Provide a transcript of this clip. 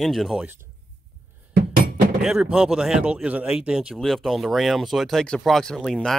Engine hoist. Every pump of the handle is an 1/8 inch of lift on the ram, so it takes approximately 9